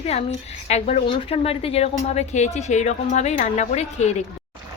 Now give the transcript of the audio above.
আমি একবার অনুষ্ঠান বাড়িতে যেরকমভাবে খেয়েছি সেই রকমভাবেই রান্না করে খেয়ে দেখব।